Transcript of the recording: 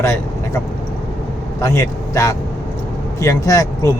ได้นะครับ สาเหตุจาก เพียงแค่กลุ่ม